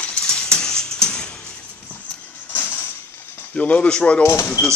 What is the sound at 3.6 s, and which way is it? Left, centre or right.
Speech, left.